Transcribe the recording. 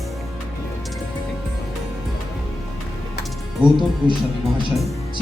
গৌতম গোস্বামী মহাশয়।